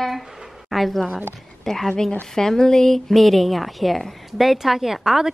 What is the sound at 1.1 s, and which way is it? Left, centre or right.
Speech, centre.